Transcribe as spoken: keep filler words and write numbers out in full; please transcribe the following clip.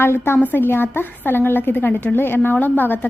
ആൾ താമസമില്ലാത്ത സ്ഥലങ്ങളിലൊക്കെ ഇത് കണ്ടിട്ടുള്ളൂ. എറണാകുളം ഭാഗത്തൊക്കെ.